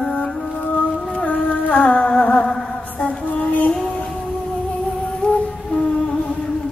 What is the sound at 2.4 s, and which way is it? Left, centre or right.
Music, centre.